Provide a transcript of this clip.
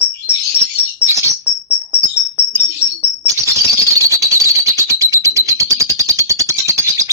(no speech)